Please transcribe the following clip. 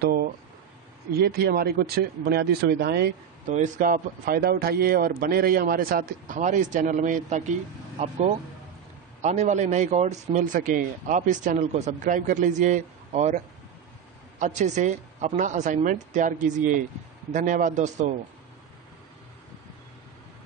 तो ये थी हमारी कुछ बुनियादी सुविधाएं। तो इसका आप फ़ायदा उठाइए और बने रहिए हमारे साथ हमारे इस चैनल में, ताकि आपको आने वाले नए कोड्स मिल सकें। आप इस चैनल को सब्सक्राइब कर लीजिए और अच्छे से अपना असाइनमेंट तैयार कीजिए। धन्यवाद दोस्तों।